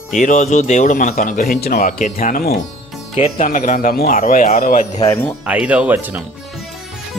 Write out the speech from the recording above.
ఈరోజు దేవుడు మనకు అనుగ్రహించిన వాక్య ధ్యానము కీర్తనల గ్రంథము 66వ అధ్యాయము 5వ వచనం.